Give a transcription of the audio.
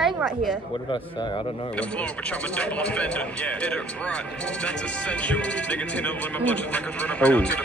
Right here. What did I say? I don't know. The flow, but I'm a double offender. Yeah, did it right. That's essential. Nicotine lemon like a Oh.